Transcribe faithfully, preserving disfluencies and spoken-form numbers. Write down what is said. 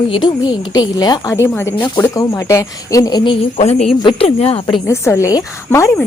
எதுவுமே என்கிட்ட இல்லை, அதே மாதிரி நான் கொடுக்கவும் மாட்டேன், என் என்னையும் குழந்தையும் விட்டுருங்க அப்படின்னு சொல்லி மாறி.